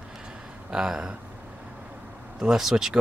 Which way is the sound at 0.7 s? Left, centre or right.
Centre.